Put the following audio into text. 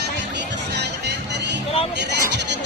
Dito sa elementary, diretso na.